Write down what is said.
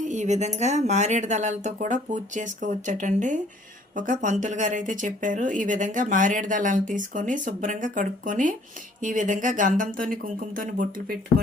ఈ విధంగా మారేడు దళాలతో కూడా పూజ చేసుకోవచ్చటండి. ఒక పంతులు గారు అయితే చెప్పారు. ఈ విధంగా మారేడు దళాలను తీసుకొని శుభ్రంగా కడుక్కొని ఈ విధంగా గంధంతో కుంకుమతో బొట్లు పెట్టుకొని.